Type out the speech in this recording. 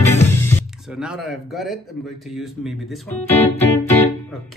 So now that I've got it, I'm going to use maybe this one. Okay.